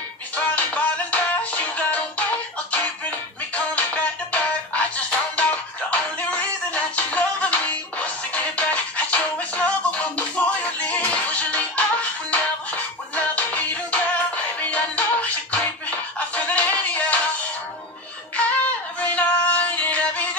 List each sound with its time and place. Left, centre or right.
0.4 s music: centre
18.9 s music: centre